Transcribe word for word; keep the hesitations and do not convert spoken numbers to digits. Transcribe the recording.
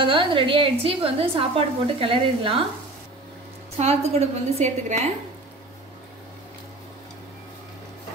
அதான் இது ரெடி ஆயிடுச்சு. இப்போ வந்து சாப்பாடு போட்டு கிளறிடலாம். சாதத்து கூட வந்து சேர்த்துக்கிறேன்.